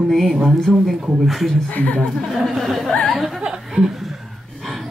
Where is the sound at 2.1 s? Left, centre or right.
Centre.